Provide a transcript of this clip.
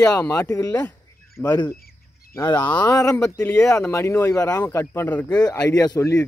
மாட்டுகளில் வருது. நான் அது ஆரம்பத்திலேயே அந்த மடிநோய் வராமல் கட் பண்ணுறதுக்கு ஐடியா சொல்லி.